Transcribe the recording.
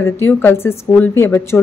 देती हूँ। कल से स्कूल भी है बच्चों।